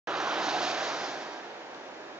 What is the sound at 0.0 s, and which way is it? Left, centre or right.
Waves, centre.